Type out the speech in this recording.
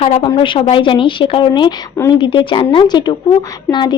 খারাপ আমরা সবাই জানি, সে কারণে উনি দিতে চান না। যেটুকু না।